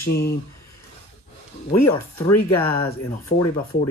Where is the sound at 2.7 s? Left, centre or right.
Left.